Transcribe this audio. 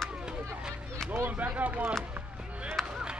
Going back up one.